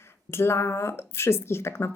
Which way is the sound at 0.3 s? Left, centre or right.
Left.